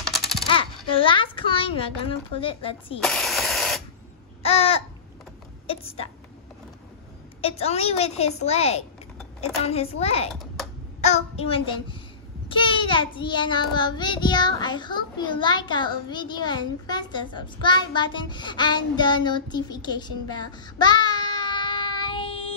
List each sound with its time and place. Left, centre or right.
0.0 s coin: centre
0.5 s a child's voice: centre
3.0 s spray: centre
4.4 s babbling: centre
5.7 s a sound: centre
7.4 s a woman's voice: centre
10.3 s a sound: centre
11.0 s child singing: left